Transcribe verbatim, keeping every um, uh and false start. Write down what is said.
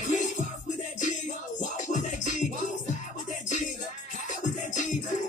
Crisscross with that jiggle, walk with that jiggle, slide with that jiggle, high with that jiggle.